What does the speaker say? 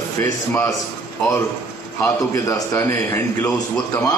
Face mask और हाथों के दस्ताने, हैंड ग्लोव्स, वो तमाम।